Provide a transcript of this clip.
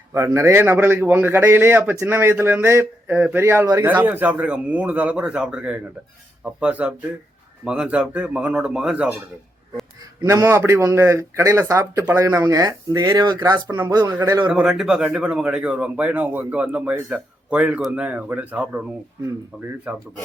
நிறைய நபர்களுக்கு உங்க கடையிலேயே அப்ப சின்ன வயசுல இருந்தே பெரிய ஆள் வரைக்கும் நிறைய சாப்பிட்ருக்கேன். 3 தலைமுறை சாப்பிட்ருக்கேன் என்கிட்ட. அப்பா சாப்பிட்டு, மகன் சாப்பிட்டு, மகனோட மகன் சாப்பிட்றது. இன்னமும் அப்படி உங்க கடையில சாப்பிட்டு பழகுனவங்க இந்த ஏரியாவை கிராஸ் பண்ணும்போது உங்க கடையில ஒரு நம்ம கண்டிப்பாக நம்ம கடைக்கு வருவாங்க. பையன் நான் இங்கே வந்த பையன் கோயிலுக்கு வந்தேன், உங்க கடையில் சாப்பிடணும் அப்படின்னு சாப்பிட்டு போவோம்.